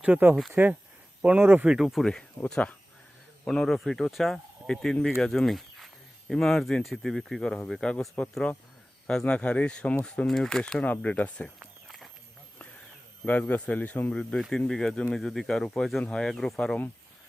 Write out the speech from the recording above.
উচ্চতা হচ্ছে 15 ফিট উপরে ওচা, 15 ফিট ওচা। এই 3 বিঘা জমি ইমার্জেন্সিতে বিক্রি করা হবে। কাগজপত্র, খাজনা খারিজ, সমস্ত মিউটেশন আপডেট আছে। গাছগাছালি সমৃদ্ধ এই 3 বিঘা জমি যদি কারো প্রয়োজন হয়, এগ্রো ফার্ম।